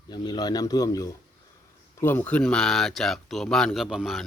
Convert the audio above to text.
ยังมีรอยน้ำท่วมอยู่ ท่วมขึ้นมาจากตัวบ้านก็ประมาณ